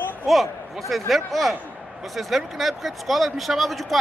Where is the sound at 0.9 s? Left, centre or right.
Centre.